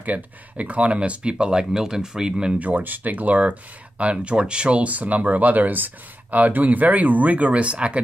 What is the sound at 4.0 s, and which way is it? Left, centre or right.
Speech, right.